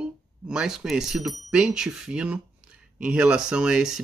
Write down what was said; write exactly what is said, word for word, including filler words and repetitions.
O mais conhecido pente fino em relação a esse.